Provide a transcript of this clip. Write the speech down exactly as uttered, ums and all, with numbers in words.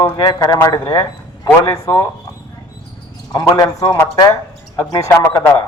ಕರೆ ಮಾಡಿದರೆ police, ambulance ಮತ್ತು ಅಗ್ನಿಶಾಮಕ ದಳ.